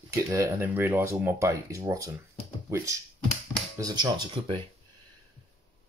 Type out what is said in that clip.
Get there and then realise all my bait is rotten, which there's a chance it could be.